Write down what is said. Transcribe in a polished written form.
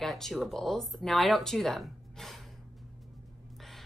Chewables. Now I don't chew them.